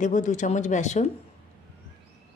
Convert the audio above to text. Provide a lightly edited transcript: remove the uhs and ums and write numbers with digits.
দেবো 2 চামচ বেসন।